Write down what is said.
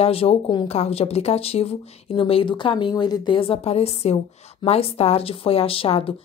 Viajou com um carro de aplicativo e no meio do caminho ele desapareceu. Mais tarde foi achado.